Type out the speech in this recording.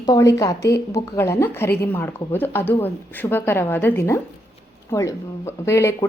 ದೀಪಾವಳಿ ಖಾತೆ ಬುಕ್ಗಳನ್ನು ಖರೀದಿ ಮಾಡ್ಕೋಬೋದು. ಅದು ಒಂದು ಶುಭಕರವಾದ ದಿನ, ವೇಳೆ ಕೂಡ.